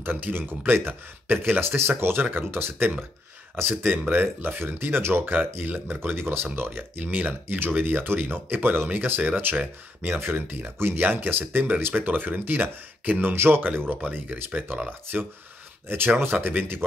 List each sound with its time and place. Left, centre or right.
0.0 s speech: right